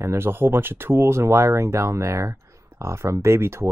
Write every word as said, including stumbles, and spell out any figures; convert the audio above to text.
And there's a whole bunch of tools and wiring down there uh, from baby toys.